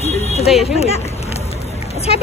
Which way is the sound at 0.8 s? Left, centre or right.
Left.